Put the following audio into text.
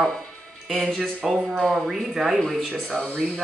And just overall reevaluate yourself.